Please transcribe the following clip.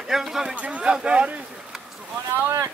Give him something, give him something. Come on, Alex.